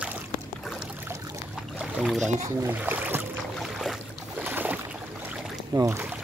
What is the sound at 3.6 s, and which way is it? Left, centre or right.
Boat, centre.